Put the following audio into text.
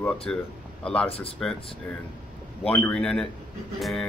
Up to a lot of suspense and wondering in it. And